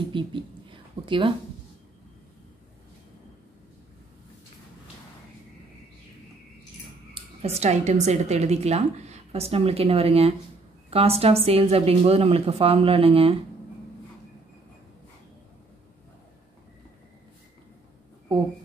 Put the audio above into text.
CPP. ஓகேவா? First items எடுத்து எழுதிக்கலாம். ஃபஸ்ட் நம்மளுக்கு என்ன வருங்க? Cost of sales அப்படிங்கும்போது நம்மளுக்கு ஃபார்முலா என்னங்க?